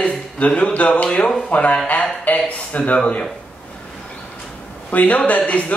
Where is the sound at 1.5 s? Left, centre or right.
Left.